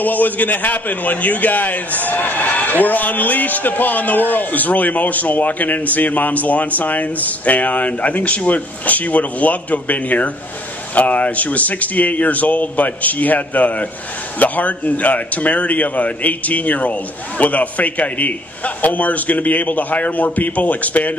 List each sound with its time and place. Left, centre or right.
0.0 s a man's voice: left